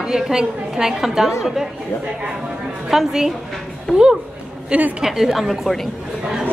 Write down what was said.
Yeah, can I come down a little bit? Yeah. Come, Z. Woo! This is I'm recording.